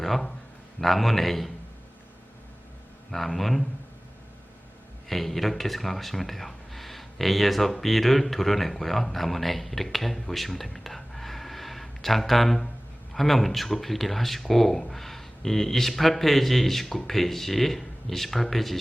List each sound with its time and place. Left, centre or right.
0.0 s a man's voice: centre
3.1 s speech: centre
5.0 s speech: centre